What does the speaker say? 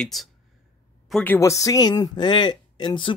Porky was seen in